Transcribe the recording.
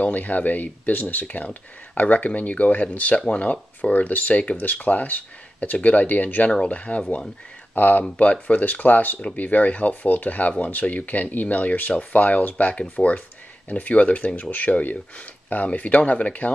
Only have a business account. I recommend you go ahead and set one up for the sake of this class. It's a good idea in general to have one, but for this class it'll be very helpful to have one so you can email yourself files back and forth, and a few other things we'll show you. If you don't have an account,